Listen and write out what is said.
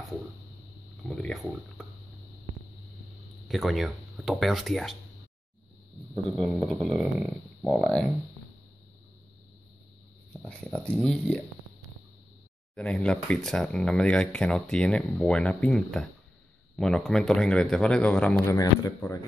Full, como diría Hulk. ¿Qué coño? A tope, hostias. Mola, ¿eh? La gelatinilla. Tenéis la pizza, no me digáis que no tiene buena pinta. Bueno, os comento los ingredientes, ¿vale? 2 gramos de omega 3 por aquí.